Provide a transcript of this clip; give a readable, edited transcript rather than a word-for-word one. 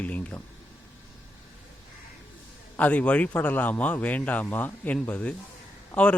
லிங்கம். அதை வழிபடலாமா வேண்டாமா என்பது அவர்.